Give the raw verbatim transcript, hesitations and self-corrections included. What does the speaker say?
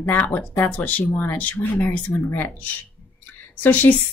That what, that's what she wanted. She wanted to marry someone rich. So she